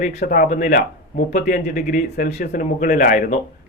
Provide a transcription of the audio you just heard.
അന്തരീക്ഷ താപനില 35 ഡിഗ്രി സെൽഷ്യസിന് മുകളിലായിരുന്നു.